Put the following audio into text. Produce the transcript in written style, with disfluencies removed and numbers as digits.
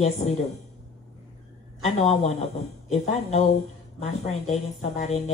Yes, we do. I know I'm one of them. If I know my friend dating somebody and